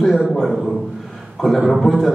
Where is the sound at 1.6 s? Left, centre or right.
Centre.